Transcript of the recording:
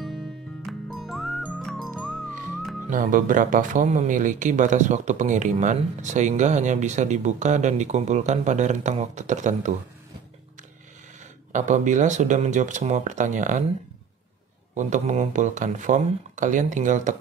Nah, beberapa form memiliki batas waktu pengiriman, sehingga hanya bisa dibuka dan dikumpulkan pada rentang waktu tertentu. Apabila sudah menjawab semua pertanyaan, untuk mengumpulkan form, kalian tinggal tekan.